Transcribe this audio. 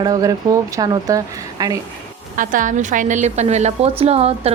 वगैरे खूप छान होतं. आणि आता आम्ही फायनली पनवेलला पोचलो आहोत. तर.